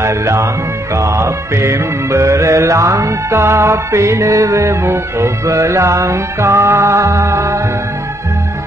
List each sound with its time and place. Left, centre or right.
0.0 s music: right